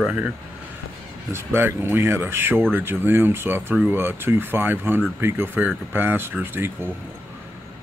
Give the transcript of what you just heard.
Right here. It's back when we had a shortage of them, so I threw two 500 picofarad capacitors to equal.